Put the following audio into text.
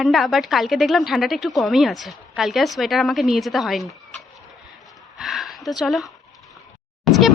ঠান্ডা, বাট কালকে দেখলাম ঠান্ডাটা একটু কমই আছে। কালকে আর সোয়েটার আমাকে নিয়ে যেতে হয়নি। তো চলো, আজকে।